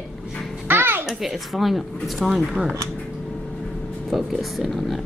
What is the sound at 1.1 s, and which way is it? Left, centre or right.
Speech, centre.